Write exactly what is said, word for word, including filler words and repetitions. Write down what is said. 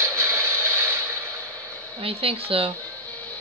I think so.